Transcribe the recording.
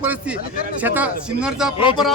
परिस्थिती शेता सिन्नरचा प्रॉपर.